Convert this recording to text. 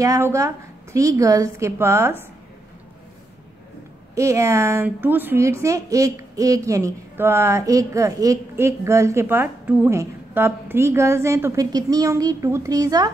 क्या होगा? Three girls के पास टू स्वीट्स हैं, एक एक, यानी तो एक एक एक गर्ल के पास टू हैं, तो अब थ्री गर्ल्स हैं तो फिर कितनी होंगी? 2 3 ज़ा।